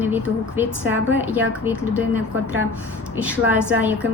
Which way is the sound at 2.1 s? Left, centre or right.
Left.